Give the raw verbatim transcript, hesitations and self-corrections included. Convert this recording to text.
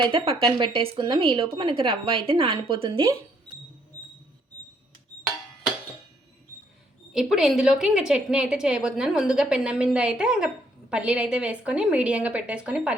అయితే పక్కన పెట్టేసుకుందాం. ఈలోపు మనకి రవ్వ అయితే నానిపోతుంది. ఇప్పుడు ఇందులోకి ఇంకా చట్నీ అయితే చేయబోతున్నాను. ముందుగా పెన్నం మీద అయితే ఇంకా పల్లీలు అయితే వేసుకొని మీడియంగా పెట్టేసుకొని.